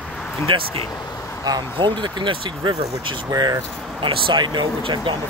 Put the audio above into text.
Kenduskeag, home to the Kenduskeag River, which is where, on a side note, which I've gone